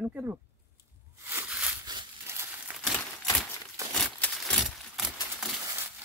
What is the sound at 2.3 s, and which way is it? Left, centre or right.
Crumpling, right.